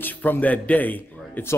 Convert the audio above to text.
From that day, it's